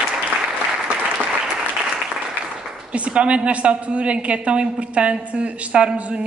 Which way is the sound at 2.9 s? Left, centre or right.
Right.